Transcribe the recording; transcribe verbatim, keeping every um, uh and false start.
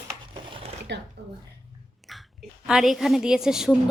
এটা আমার। আর এখানে দিয়েছে সুন্দর।